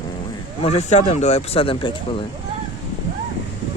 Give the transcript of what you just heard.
Може, сядемо, давай посядемо 5 хвилин.